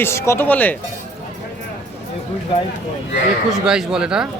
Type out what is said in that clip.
কত বলে? 21-22 বলে না?